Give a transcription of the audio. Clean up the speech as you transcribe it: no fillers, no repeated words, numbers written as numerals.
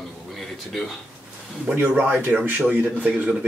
What we needed to do. When you arrived here, I'm sure you didn't think it was going to be